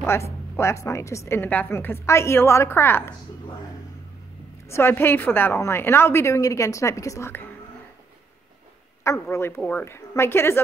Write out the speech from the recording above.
last night, just in the bathroom, because I eat a lot of crap. So I paid for that all night. And I'll be doing it again tonight because look, I'm really bored. My kid is up.